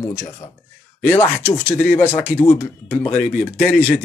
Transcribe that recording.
المنتخب. الا لاحظتوا في التدريبات راه كيدوي بالمغربيه، بالدارجة.